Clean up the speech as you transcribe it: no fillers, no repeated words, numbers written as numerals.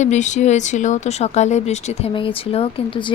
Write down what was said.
বৃষ্টি হয়েছিল, তো সকালে বৃষ্টি থেমে গেছিলো, কিন্তু যে